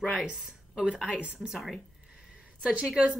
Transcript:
Rice. Oh, with ice. I'm sorry. Sachiko's